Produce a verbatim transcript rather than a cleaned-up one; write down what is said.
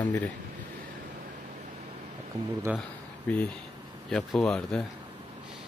Biri. Bakın burada bir yapı vardı.